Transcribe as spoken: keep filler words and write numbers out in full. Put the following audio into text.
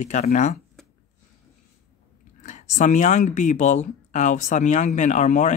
ذكرناه. Some young people أو some young men are more.